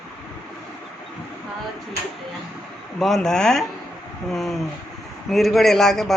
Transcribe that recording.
బాగా వచ్చింది అత్తయ్య. బాగుందా? మీరు కూడా ఇలాగే.